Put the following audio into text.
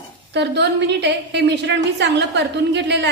तर 2 मिनिटे हे मिश्रण मी चांगलं परतून घेतलेलं.